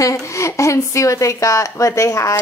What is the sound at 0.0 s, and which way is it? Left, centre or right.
Speech, left.